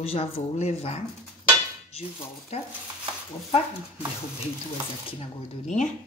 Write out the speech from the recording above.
Eu já vou levar de volta. Opa, derrubei duas aqui na gordurinha.